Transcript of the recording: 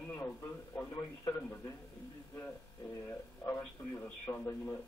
Memnun oldu. Oynamak isterim dedi. Biz de araştırıyoruz. Şu anda yine.